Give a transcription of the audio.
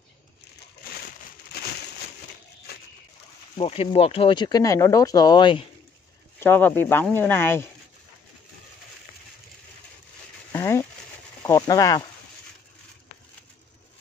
Buộc thì buộc thôi chứ cái này nó đốt rồi. Cho vào bị bóng như này. Đấy, cột nó vào.